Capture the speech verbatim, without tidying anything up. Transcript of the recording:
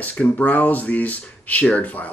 Can browse these shared files.